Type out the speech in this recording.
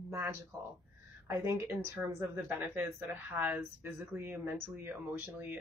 Magical. I think in terms of the benefits that it has physically, mentally, emotionally,